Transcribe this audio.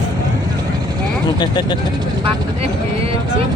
হ্যাঁ? বাপরে।